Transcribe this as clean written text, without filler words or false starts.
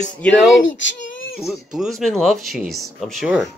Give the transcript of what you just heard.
You know, Any cheese? Bluesmen love cheese, I'm sure.